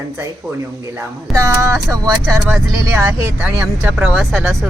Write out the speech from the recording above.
त्यांचाही फोन येऊन गेला आम्हाला. आता 4:15 वाजलेले आहेत आणि आमच्या प्रवासाला.